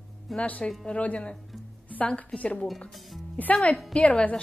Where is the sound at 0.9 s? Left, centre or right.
Left.